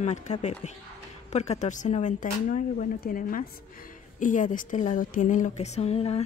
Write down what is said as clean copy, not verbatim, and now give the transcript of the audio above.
Marca Bebe por $14.99. Bueno, tienen más. Y ya de este lado tienen lo que son las